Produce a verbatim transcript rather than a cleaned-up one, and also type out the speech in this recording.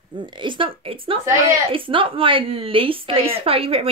It's not. It's not. My, Say it. It's not my least least Say it. favourite. I mean.